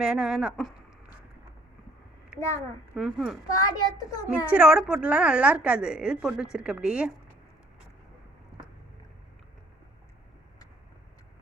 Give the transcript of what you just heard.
வேணாம் வேணாம். இந்தாங்க. ம். பாதி எடுத்துக்கோங்க. மிச்சரோட போட்டுலாம் நல்லா இருக்காது. எது போட்டு வச்சிருக்க அப்படி?